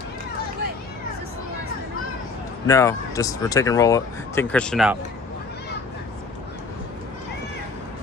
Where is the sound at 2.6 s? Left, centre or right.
Centre.